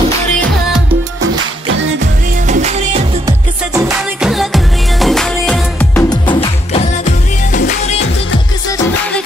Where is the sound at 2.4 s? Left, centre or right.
Right.